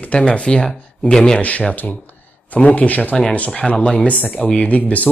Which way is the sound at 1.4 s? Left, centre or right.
Left.